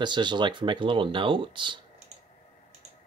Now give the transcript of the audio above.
This is like for making little notes.